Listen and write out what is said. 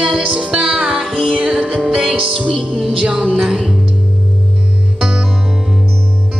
Jealous if I hear that they sweetened your night.